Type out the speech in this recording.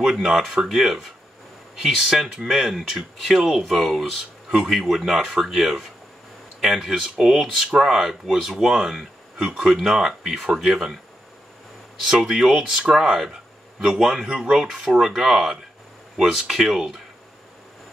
Would not forgive. He sent men to kill those who he would not forgive. And his old scribe was one who could not be forgiven. So the old scribe, the one who wrote for a god, was killed.